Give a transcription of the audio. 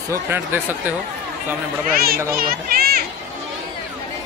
So friends देख सकते हो सामने बड़ा बड़ा एलईडी लगा हुआ है।